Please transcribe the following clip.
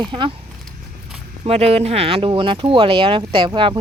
เอ้า มาเดินหาดูนะทั่วแล้วนะแต่ว่า